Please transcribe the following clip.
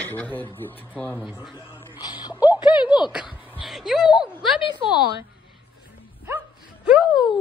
Go ahead, get to climbing. Okay, look. You won't let me fly.